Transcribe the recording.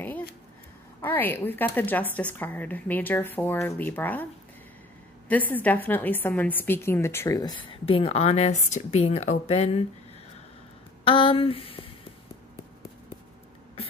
All right, we've got the Justice card, major for Libra. This is definitely someone speaking the truth, being honest, being open. For